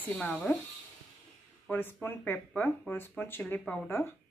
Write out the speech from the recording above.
மாவு, ஒரு spoon pepper, ஒரு spoon chilli powder.